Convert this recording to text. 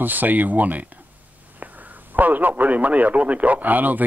Say you've won it. Well, there's not really many. I don't think. I don't think.